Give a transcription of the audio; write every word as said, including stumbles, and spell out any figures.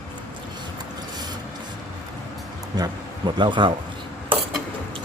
ครับหมดแล้วข้าว